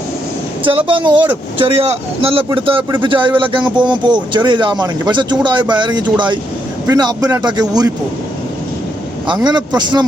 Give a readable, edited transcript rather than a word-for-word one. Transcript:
ചിലപ്പോൾ അങ്ങ് ഓടും, ചെറിയ നല്ല പിടിപ്പിച്ച ഹൈവേലൊക്കെ അങ്ങ് പോകുമ്പോൾ പോകും, ചെറിയ ജാമാണെങ്കിൽ. പക്ഷേ ചൂടായി, ബയറിങ് ചൂടായി, പിന്നെ അബ്ബിനായിട്ടൊക്കെ ഊരിപ്പോവും. അങ്ങനെ പ്രശ്നം.